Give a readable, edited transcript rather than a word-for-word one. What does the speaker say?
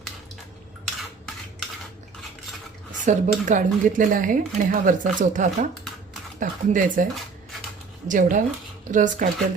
सरबत गाळून घेतलेला आहे आणि हा वरचा चोथा आता टाकून द्यायचा आहे. जेवढा रस काढता येईल.